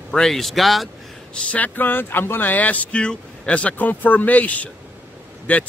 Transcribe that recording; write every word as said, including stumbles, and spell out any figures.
Praise God. Second, I'm gonna ask you as a confirmation that